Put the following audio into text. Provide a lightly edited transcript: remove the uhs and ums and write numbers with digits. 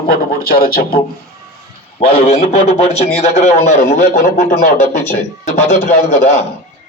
పోటు పొడిచారో చెప్పు. వాళ్ళు వెన్నుపోటు పొడిచి నీ దగ్గరే ఉన్నారు, నువ్వే కొనుక్కుంటున్నావు డబ్బిచ్చే. ఇది పద్ధతి కాదు కదా.